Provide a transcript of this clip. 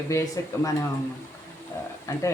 Basic మనం అంటే.